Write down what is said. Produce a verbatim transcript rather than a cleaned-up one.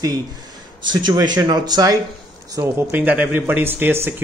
The situation outside. So hoping that everybody stays secure.